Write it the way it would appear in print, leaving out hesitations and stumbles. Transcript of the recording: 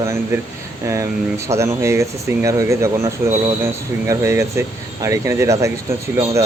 রাধারানীদের সাজানো হয়ে গেছে, সিঙ্গার হয়ে গেছে, জগন্নাথ বলভদ্র সিঙ্গার হয়ে গেছে। আর এখানে যে রাধাকৃষ্ণ ছিল আমাদের।